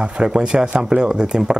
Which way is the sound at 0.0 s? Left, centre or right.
Centre.